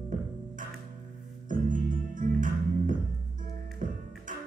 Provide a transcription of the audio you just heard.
(no speech)